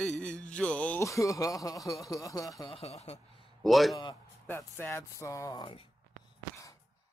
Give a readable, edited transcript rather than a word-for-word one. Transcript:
Angel. What? That sad song.